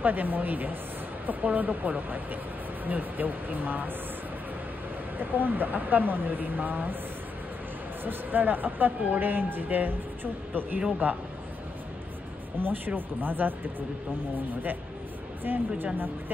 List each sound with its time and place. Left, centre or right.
0.0 s speech: right
5.2 s speech: right
8.0 s speech: right
12.5 s speech: right
15.4 s speech: right